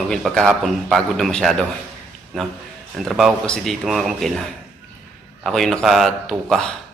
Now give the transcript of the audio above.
Kamukil, pagkahapon, pagod na masyado. No? Ang trabaho ko kasi dito mga kamukil, ako yung nakatuka.